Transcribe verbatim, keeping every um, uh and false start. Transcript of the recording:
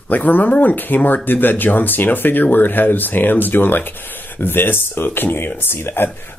Like, remember when Kmart did that John Cena figure where it had his hands doing like this? Oh, can you even see that?